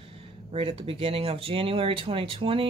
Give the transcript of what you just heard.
Right at the beginning of January 2020.